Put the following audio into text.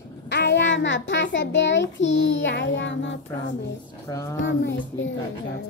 I am a possibility. I am a promise. Promise without.